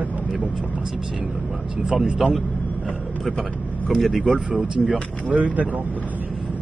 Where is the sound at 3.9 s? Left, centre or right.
Centre.